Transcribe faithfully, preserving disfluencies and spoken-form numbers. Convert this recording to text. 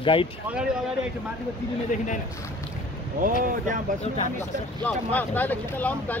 Guide. अगाडि अगाडि आइछ, माथिको तिरीमा देखिँदैन। हो, त्यहाँ बस्नु। ल, ल, दाइले खिच्न लाउनु।